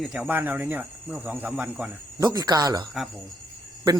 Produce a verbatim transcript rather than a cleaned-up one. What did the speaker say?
อยู่แถวบ้านเราเลยเนี่ยเมื่อสองสามวันก่อนนะ นกอีกาเหรอ ครับผม เป็น